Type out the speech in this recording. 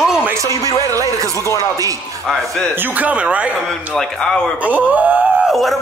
Ooh, make sure you be ready later because we're going out to eat. All right, bet. You coming, right? Coming in like an hour, bro. Ooh, what